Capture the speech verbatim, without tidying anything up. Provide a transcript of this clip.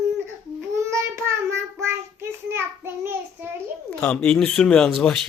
Bunları parmak başkasını yaptı. Ne söyleyeyim mi? Tamam, elini sürme yalnız başka.